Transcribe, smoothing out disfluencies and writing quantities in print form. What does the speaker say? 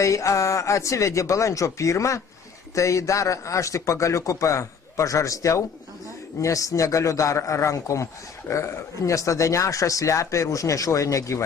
Tai atsivedė balandžio 1, tai dar aš tik pagaliuku pažarstiau, nes negaliu dar rankom, nes tada neša, slepia ir užnešioja negyvai.